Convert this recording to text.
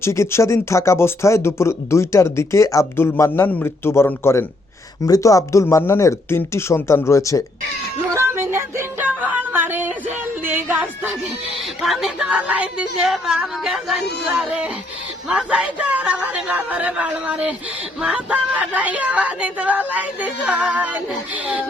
চিকিৎসাধীন থাকাবস্থায় দুপুর 2টার দিকে আব্দুল মান্নান মৃত্যুবরণ করেন। মৃত আব্দুল মান্নানের 3টি সন্তান রয়েছে। নুরামিনে তিনটা বাল মারে সেল দিয়ে গাছ থাকে পানি তো ফালাই দিছে, বাপ গেছেন দুয়ারে মাথায় তার আমার বাবারে বাল মারে মাথা ফাটাইয়া পানিতে ফালাই দিছে।